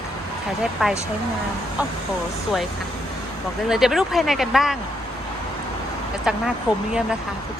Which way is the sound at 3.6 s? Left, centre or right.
Centre.